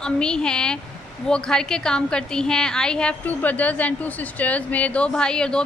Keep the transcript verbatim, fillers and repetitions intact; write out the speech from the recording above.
अम्मी हैं वो घर के काम करती हैं। I have two brothers and two sisters. मेरे दो भाई और दो।